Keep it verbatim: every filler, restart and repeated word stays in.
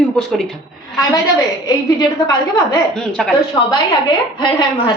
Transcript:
উপোস করেই থাক। আর বাই যাবে, এই ভিডিওটা তো কালকে পাবে। হুম, সকালে। তো সবাই আগে হর হর মহাদেব।